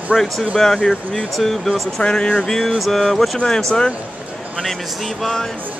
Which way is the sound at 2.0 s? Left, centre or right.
Left.